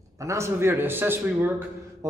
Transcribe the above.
Daarnaast hebben we weer de accessory work.